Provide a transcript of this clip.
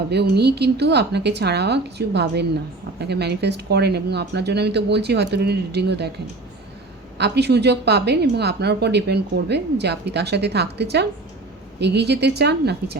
হবে। উনি কিন্তু আপনাকে ছাড়া কিছু ভাবেন না, আপনাকে ম্যানিফেস্ট করেন এবং আপনার জন্য আমি তো বলছি হয়তো উনি রিডিংও দেখেন। আপনি সুযোগ পাবেন এবং আপনার উপর ডিপেন্ড করবে যে আপনি তার সাথে থাকতে চান, এগিয়ে যেতে চান নাকি চান।